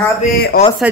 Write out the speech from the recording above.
यहाँ पे और।